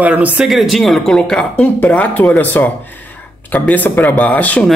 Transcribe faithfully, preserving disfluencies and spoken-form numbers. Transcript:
Agora, no segredinho, olha, colocar um prato, olha só, cabeça para baixo, né?